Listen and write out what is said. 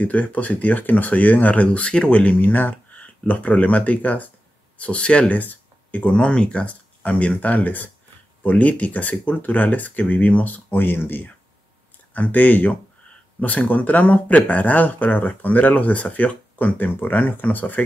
Actitudes positivas que nos ayuden a reducir o eliminar las problemáticas sociales, económicas, ambientales, políticas y culturales que vivimos hoy en día. Ante ello, nos encontramos preparados para responder a los desafíos contemporáneos que nos afectan.